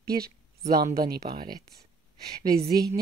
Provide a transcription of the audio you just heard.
Bir zandan ibaret. Ve zihni.